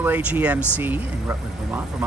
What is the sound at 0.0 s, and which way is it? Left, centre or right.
Speech, centre.